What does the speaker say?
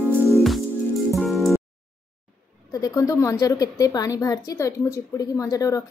ତ ଦେଖନ୍ତୁ, ମଞ୍ଜାରୁ କେତେ ପାଣି ବାହାରିଛି। ତ ଏଠି ମୁଁ ଚିପୁଡ଼ିକି ମଞ୍ଜାଟାକୁ ରଖି।